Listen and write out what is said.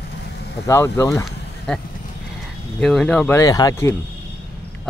बताओ, दोनों दोनों बड़े हाकिम।